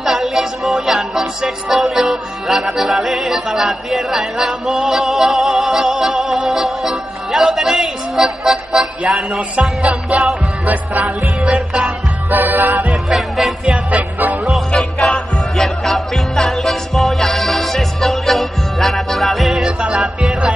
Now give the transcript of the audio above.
Capitalismo ya nos expolió la naturaleza, la tierra, el amor. ¡Ya lo tenéis! Ya nos han cambiado nuestra libertad por la dependencia tecnológica y el capitalismo ya nos expolió la naturaleza, la tierra.